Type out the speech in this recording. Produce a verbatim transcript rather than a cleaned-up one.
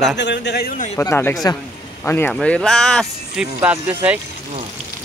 पत्न हालेको छ। अनि हाम्रो यो लास्ट ट्रिप पाक्दैछ है।